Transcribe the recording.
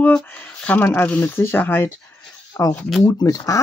Kann man also mit Sicherheit auch gut mit